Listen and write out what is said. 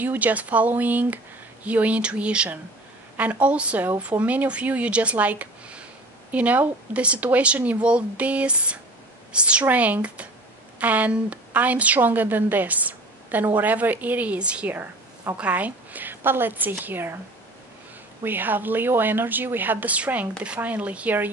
You just following your intuition. And also for many of you, you just like, you know, the situation involved this strength, and I'm stronger than this, than whatever it is here, okay? But let's see here. We have Leo energy, we have the strength definitely here.